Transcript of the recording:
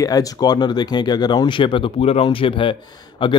As corner देखें कि अगर राउंड शेप है तो पूरा राउंड शेप है, अगर।